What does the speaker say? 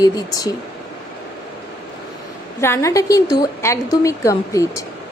দিচ্ছি। রান্নাটা কিন্তু একদমই কমপ্লিট।